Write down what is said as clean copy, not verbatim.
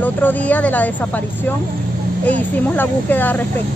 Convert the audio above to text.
Otro día de la desaparición hicimos la búsqueda respectiva.